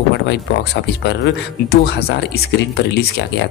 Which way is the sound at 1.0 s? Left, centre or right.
Left.